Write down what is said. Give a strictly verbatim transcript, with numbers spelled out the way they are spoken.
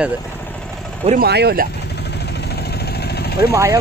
അത് ഒരു മായമില്ല, ഒരു മായം.